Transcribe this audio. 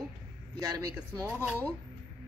You got to make a small hole.